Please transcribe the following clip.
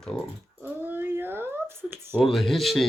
Tamam mı? Ay ya. Orada her şeyin.